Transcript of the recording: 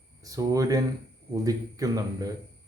സൂര്യൻ ഉദിക്കുന്നുണ്ട്.